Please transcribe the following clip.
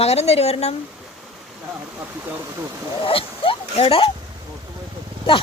പകരം തരും ഒരെണ്ണം. എവിടെ?